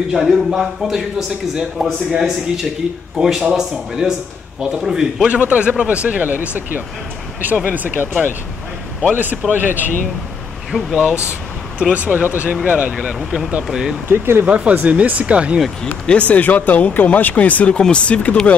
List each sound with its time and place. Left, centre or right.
0.1 s a man's voice: centre
5.3 s speech: right
9.1 s speech: right
10.7 s speech: centre
11.9 s speech: right
13.2 s a man's voice: centre
14.0 s speech: right
14.4 s speech: right
16.1 s speech: left